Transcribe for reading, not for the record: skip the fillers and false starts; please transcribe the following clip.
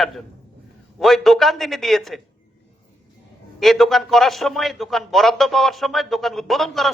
জন্য। ওই দোকান যিনি দিয়েছেন, এই দোকান করার সময়, দোকান বরাদ্দ পাওয়ার সময়, দোকান উদ্বোধন করার।